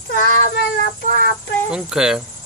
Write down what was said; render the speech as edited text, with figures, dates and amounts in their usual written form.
Dámela, papi. ¿Un qué?